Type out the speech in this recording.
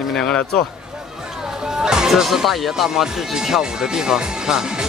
你们两个来坐。这是大爷大妈聚集跳舞的地方，看。